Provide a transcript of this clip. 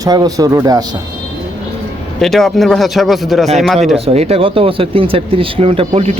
6 বছর রোডে আসা। এটাও আপনার বাসা 6 বছর ধরে আছে এই মাদিটা? 6 বছর। এটা গত বছর 3-4 30 কিলোমিটার পোল্ট্রি।